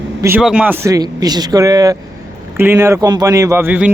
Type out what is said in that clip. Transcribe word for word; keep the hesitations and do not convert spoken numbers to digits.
বেশিরভাগ মাসরি, বিশেষ করে ক্লিনার কোম্পানি বা বিভিন্ন।